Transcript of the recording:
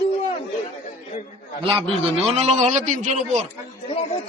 তাহলে আপনার জন্য, অন্য লোক হলে 300-র উপর।